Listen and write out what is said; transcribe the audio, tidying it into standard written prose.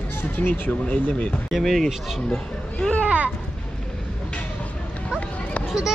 Sütünü içiyor, bunu ellemeyin. Yemeğe geçti şimdi. Bak şurada.